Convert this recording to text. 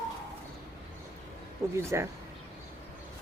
Bu güzel.